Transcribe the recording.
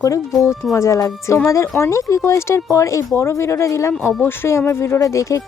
করে বহুত মজা লাগছে। তোমাদের অনেক রিকোয়েস্টের পর এই বড় ভিডিওটা দিলাম, অবশ্যই আমার ভিডিওটা দেখে।